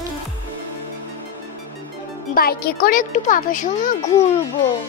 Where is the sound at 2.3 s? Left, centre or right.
Left.